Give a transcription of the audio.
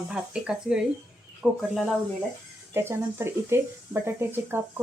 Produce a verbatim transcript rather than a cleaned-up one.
भात एकाच वेळी कुकरला लावलेला आहे. त्याच्यानंतर इथे बटाट्याचे काप.